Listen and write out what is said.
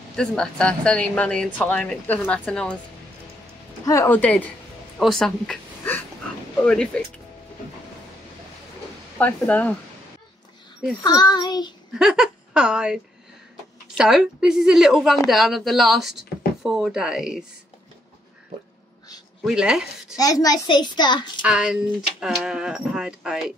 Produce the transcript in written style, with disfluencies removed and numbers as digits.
Doesn't matter. It's only money and time. It doesn't matter. No one's hurt or dead or sunk or anything. Bye for now. Yeah. Hi. Hi. So this is a little rundown of the last 4 days. We left. There's my sister. And had a